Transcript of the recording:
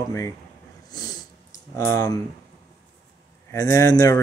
Me. And then there were